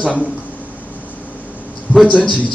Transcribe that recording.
常会争取。